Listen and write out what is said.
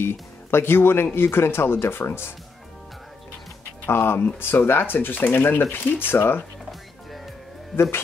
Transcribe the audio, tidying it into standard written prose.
Like you couldn't tell the difference. So that's interesting. And then the pizza.